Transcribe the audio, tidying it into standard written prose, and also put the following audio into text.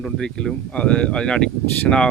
കണ്ടുകൊണ്ടിരിക്കലും അത് അതിന് അഡിക്ഷൻ.